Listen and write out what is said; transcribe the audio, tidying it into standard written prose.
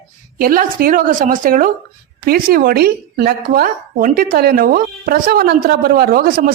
ಎಲ್ಲ ಸ್ತ್ರೀರೋಗ ಸಮಸ್ಯೆಗಳು, ಪಿಸಿಒಡಿ, ಲಕ್ವ, ಒಂಟಿ ತಲೆನೋವು, ಪ್ರಸವ ನಂತರ ಬರುವ ರೋಗ ಸಮಸ್ಯೆ.